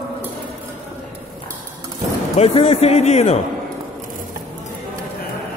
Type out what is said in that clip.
Бойцы на середину.